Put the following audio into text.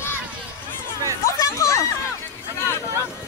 Go, Franco!